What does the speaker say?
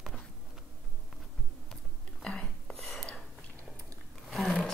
Evet. Bence.